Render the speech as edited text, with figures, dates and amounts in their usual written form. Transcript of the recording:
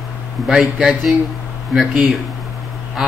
By catching Nakir.